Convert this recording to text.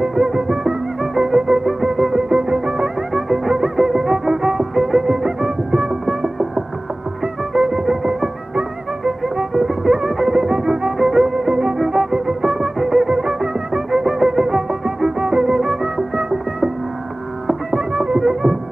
(no speech)